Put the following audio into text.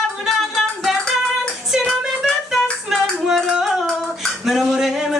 Una gran verdad, si no me besas me muero. Me enamoré, me